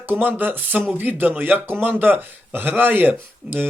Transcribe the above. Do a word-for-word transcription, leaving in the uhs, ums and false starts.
Команда самовіддано, як команда грає. Е,